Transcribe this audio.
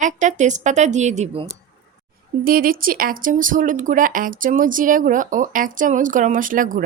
একটা তেজপাতা দিয়ে দিব। দিয়ে দিচ্ছি 1 চামচ হলুদ গুঁড়া, 1 চামচ জিরা গুঁড়া ও 1 চামচ গরম মশলা গুঁড়া।